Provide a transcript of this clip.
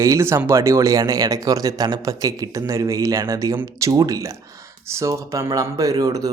വെയിൽ സംഭവം അടിപൊളിയാണ്. ഇടയ്ക്ക് കുറച്ച് തണുപ്പൊക്കെ കിട്ടുന്ന ഒരു വെയിലാണ്, അധികം ചൂടില്ല. സോ അപ്പോൾ നമ്മൾ 50 രൂപ കൊടുത്ത്.